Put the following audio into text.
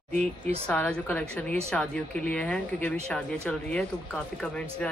ये सारा जो कलेक्शन है ये शादियों के लिए है, क्योंकि अभी शादियाँ चल रही है तो काफ़ी कमेंट्स भी।